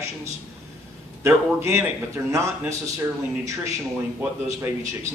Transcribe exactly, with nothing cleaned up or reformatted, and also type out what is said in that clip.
They're organic, but they're not necessarily nutritionally what those baby chicks